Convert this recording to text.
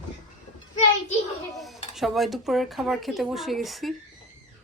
সবাই দুপুরের খাবার খেতে বসে গেছি।